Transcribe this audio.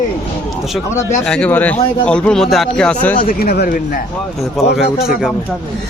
দর্শক, একেবারে অল্পের মধ্যে আটকে আছে। কিনে পারবেন না। পলাশ ভাই উঠছে কেমন।